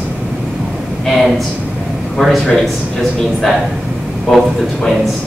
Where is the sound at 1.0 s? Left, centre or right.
Centre.